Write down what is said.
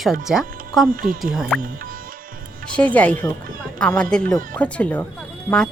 সজ্জা কমপ্লিটই হয়নি। সে যাই হোক, আমাদের লক্ষ্য ছিল মা।